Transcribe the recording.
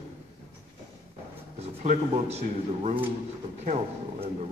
Is applicable to the rules of council and the